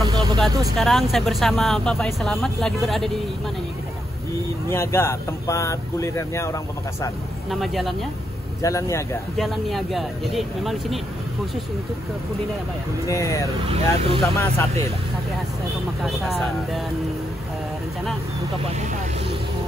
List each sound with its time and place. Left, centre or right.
0.0 s vehicle: centre
0.5 s speech: centre
0.7 s speech: centre
4.6 s speech: centre
7.6 s speech: centre
8.6 s speech: centre
9.4 s speech: centre
13.0 s speech: centre
13.7 s speech: right
14.3 s speech: centre
16.0 s speech: centre